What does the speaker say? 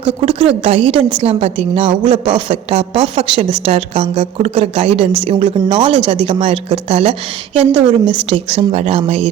கொடுக்குற கைடன்ஸ்லாம் பார்த்தீங்கன்னா அவ்வளோ பர்ஃபெக்டாக பர்ஃபெக்ஷனிஸ்ட்டாக இருக்காங்க. கொடுக்குற கைடன்ஸ் இவங்களுக்கு நாலேஜ் அதிகமாக இருக்கிறதால எந்த ஒரு மிஸ்டேக்ஸும் வராமல்.